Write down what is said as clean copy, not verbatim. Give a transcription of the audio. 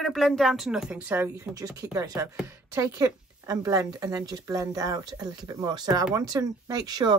Going to blend down to nothing, so you can just keep going. So take it and blend, and then just blend out a little bit more. So I want to make sure.